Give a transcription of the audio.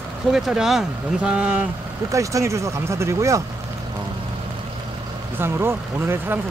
소개 차량 영상 끝까지 시청해주셔서 감사드리고요. 이상으로 오늘의 차량